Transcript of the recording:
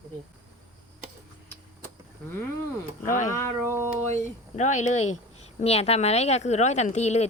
ร่อย อร่อย ร่อยเลย เมียทำอะไรก็คือร่อยทันทีเลย